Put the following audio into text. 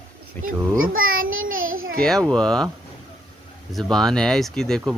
मिठू क्या हुआ? जुबान है इसकी, देखो।